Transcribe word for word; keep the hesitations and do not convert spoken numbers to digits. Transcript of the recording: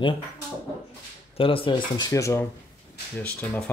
Nie? Teraz to ja jestem świeżo jeszcze na.